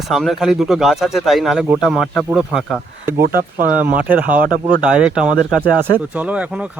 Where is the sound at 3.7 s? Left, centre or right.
Centre.